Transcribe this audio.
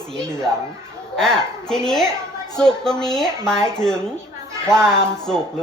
สีเหลือง อ่ะทีนี้สุขตรงนี้หมายถึงความสุขหรือ